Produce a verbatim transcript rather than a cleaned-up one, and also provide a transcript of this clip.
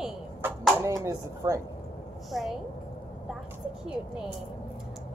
My name is Frank. Frank? That's a cute name.